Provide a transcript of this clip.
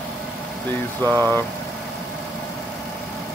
These